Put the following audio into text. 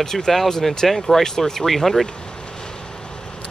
2010 Chrysler 300.